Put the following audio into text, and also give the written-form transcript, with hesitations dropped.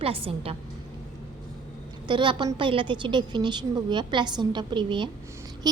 Placenta. तर आपण पहिला त्याची डेफिनेशन बघूया. प्लॅसेंटा प्रिव्हिया ही.